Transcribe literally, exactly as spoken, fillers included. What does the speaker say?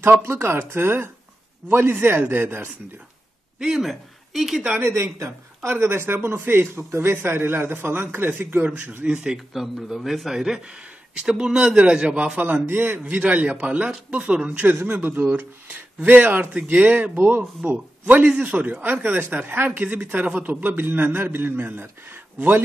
Kitaplık artı valizi elde edersin diyor. Değil mi? İki tane denklem. Arkadaşlar bunu Facebook'ta vesairelerde falan klasik görmüşsünüz. Instagram'da vesaire. İşte bu nedir acaba falan diye viral yaparlar. Bu sorunun çözümü budur. V artı G bu, bu. Valizi soruyor. Arkadaşlar herkesi bir tarafa topla, bilinenler bilinmeyenler. Valiz